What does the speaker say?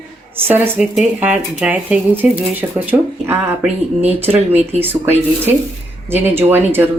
સરસ રીતે આ ડ્રાય થઈ ગઈ છે, જોઈ શકો છો. આ આપણી નેચરલ મેથી સુકાઈ ગઈ છે, જેને જોવાની જરૂર.